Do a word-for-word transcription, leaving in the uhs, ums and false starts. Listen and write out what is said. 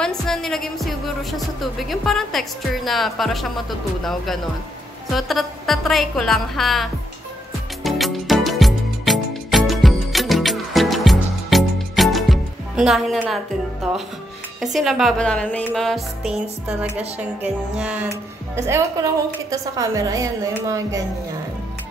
Once na nilagay mo siguro siya sa tubig, yung parang texture na para siya matutunaw, ganon. So, tatry ko lang ha. Unahin na natin to. Kasi lababo namin, may mga stains talaga siyang ganyan. Tapos, ewan ko lang kung kita sa camera. Ayan no, yung mga ganyan.